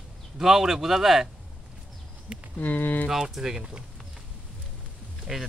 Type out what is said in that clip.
ধোঁয়া উড়ে বোঝা যায়, ধোঁয়া উঠতেছে কিন্তু। এই যে।